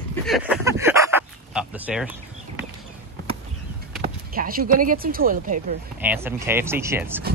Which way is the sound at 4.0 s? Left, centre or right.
Right.